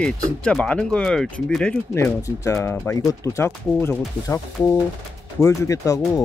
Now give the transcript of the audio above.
진짜 많은 걸 준비를 해줬네요. 진짜 막 이것도 잡고 저것도 잡고 보여주겠다고.